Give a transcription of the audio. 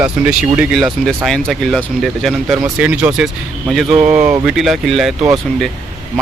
असून दे, शिवडी किल्ला असून दे, सायनचा किल्ला असून दे, त्याच्यानंतर मग सेंट जोसेस म्हणजे जो विटीला किल्ला आहे तो असून दे.